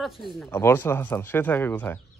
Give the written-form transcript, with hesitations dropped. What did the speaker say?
বড় ছেলে হাসান, সে থাকে কোথায়?